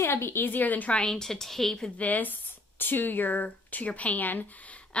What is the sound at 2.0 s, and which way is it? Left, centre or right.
A woman's voice, left.